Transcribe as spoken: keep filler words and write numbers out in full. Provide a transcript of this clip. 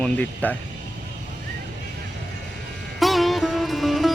মন্দিরটায়।